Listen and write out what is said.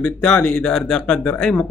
بالتالي إذا أريد أقدر اي.